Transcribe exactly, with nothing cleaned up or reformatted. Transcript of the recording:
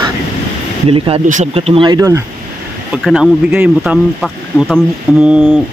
Delikado sab ka to mga idol. Pagka na ang mubigay, mutampak, mutam, mo.